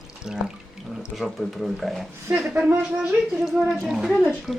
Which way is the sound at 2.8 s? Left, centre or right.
Right.